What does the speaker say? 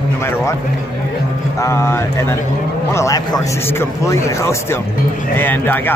No matter what. And then one of the lap cars just completely hosed him. And I got